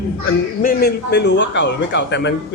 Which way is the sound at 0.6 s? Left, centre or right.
Left.